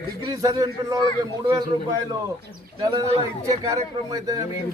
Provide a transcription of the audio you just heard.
Degree చదివిన పిల్లలకి 3000 రూపాయలు నెల నెల ఇచ్చే కార్యక్రమం అయితే.